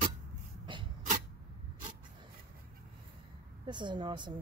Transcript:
This is an awesome